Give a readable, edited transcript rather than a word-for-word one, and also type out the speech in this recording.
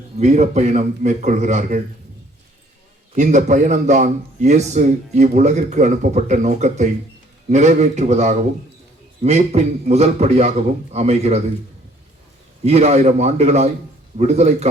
வீரப்பயணம் மேற்கொள்கிறார்கள். இந்த பயணம்தான் இயேசு இவ்வுலகிற்கு அனுப்பப்பட்ட நோக்கத்தை நிறைவேற்றுவதாகவும் மீட்பின் முதல் படியாகவும் அமைகிறது. 2000 ஆண்டுகளாய் விடுதலை.